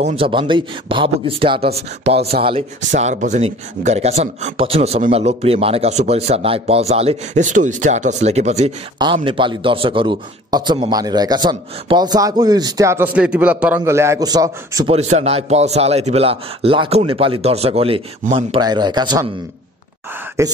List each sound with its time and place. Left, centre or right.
0.0 s speech: right
14.9 s speech: right
20.4 s speech: centre